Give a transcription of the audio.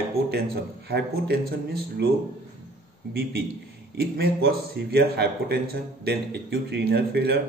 Hypotension. Hypotension means low BP. It may cause severe hypotension, then acute renal failure.